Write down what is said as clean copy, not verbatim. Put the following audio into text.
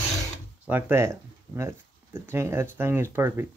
It's like that. That thing is perfect.